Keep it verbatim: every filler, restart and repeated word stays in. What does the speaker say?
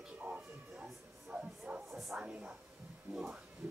Neki konflikte sa, sa, sa samima njima.